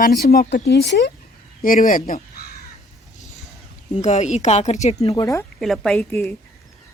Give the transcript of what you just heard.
పనస మొక్క తీసి ఎరువేద్దాం. ఇంకా ఈ కాకర చెట్టును కూడా ఇలా పైకి.